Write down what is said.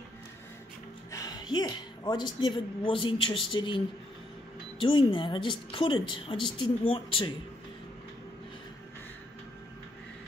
Yeah, I just never was interested in doing that. I just couldn't. I just didn't want to.